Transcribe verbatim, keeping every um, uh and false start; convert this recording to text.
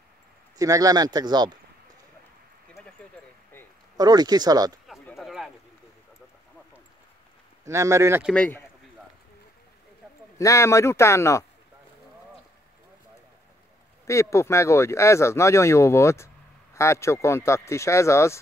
Ti meg lementek, zab. A Roli kiszalad. Nem, mert ő neki még... Nem, majd utána. Pip-pup megoldjuk. Ez az, nagyon jó volt. Hátsó kontakt is, ez az.